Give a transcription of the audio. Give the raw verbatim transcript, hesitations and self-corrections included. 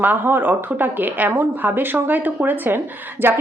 মা হওয়ার অর্থটাকে এমনভাবে সংজ্ঞায়িত করেছেন যে আপনি।